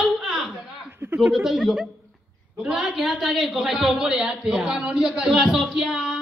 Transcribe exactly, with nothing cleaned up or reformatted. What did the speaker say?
Ndũngĩte irio. Ndũrakĩhaka gĩko kaĩ tũkũrĩa atĩa? Ndũkanonie Ngai. Ndũgacokia.